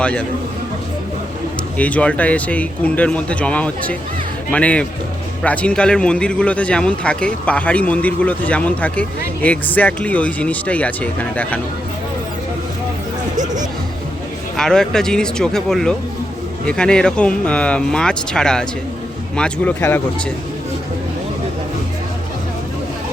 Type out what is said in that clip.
পাওয়া যাবে। এই জলটা এসে এই কুণ্ডের মধ্যে জমা হচ্ছে। মানে প্রাচীনকালের মন্দিরগুলোতে যেমন থাকে, পাহাড়ি মন্দিরগুলোতে যেমন থাকে, এক্স্যাক্টলি ওই জিনিসটাই আছে এখানে দেখানো। আরও একটা জিনিস চোখে পড়লো, এখানে এরকম মাছ ছাড়া আছে, মাছগুলো খেলা করছে।